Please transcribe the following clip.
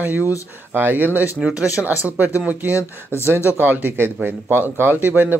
یوٗز۔ ییٚلہِ نہٕ أسۍ نیوٗٹرِشن اَصٕل پٲٹھۍ دِمو کِہیٖنۍ، زٲنۍزیو کالٹی کَتہِ بَنہِ۔ کالٹی بَنہِ نہٕ۔